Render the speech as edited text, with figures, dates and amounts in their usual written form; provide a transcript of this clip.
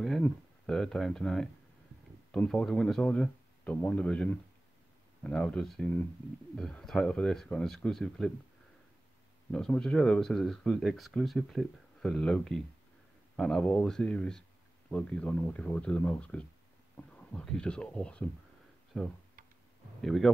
Again, third time tonight. Done Falcon Winter Soldier, done WandaVision, and now I've just seen the title for this, got an exclusive clip. Not so much a trailer, but it says exclusive clip for Loki. And out of all the series, Loki's the one I'm looking forward to the most, because Loki's just awesome. So, here we go.